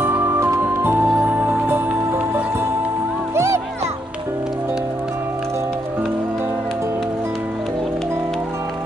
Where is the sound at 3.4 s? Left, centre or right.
Right.